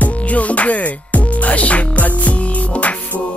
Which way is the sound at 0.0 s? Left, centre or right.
Left.